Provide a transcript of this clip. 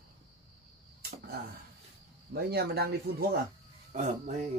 À, mấy anh em mình đang đi phun thuốc à? Mấy.